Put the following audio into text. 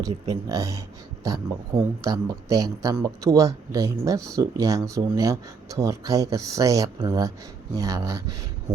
สิเป็นตำบักหุ่ง ตำบักแตง ตำบักถั่ว ได้หมดซุอย่างซุแนว ทอดไข่ก็แซ่บ เพิ่นว่า ย่าว่า ห